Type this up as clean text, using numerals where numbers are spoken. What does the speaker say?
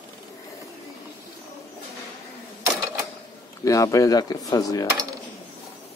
यहाँ पे जाके फंस गया।